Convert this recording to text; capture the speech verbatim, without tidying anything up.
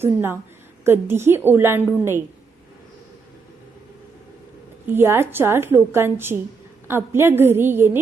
वस्तूंना कधीही ओलांडू नये. या चार लोकांची आपल्या घरी येणे.